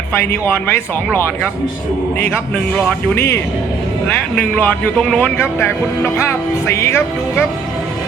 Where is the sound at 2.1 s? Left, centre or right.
Left.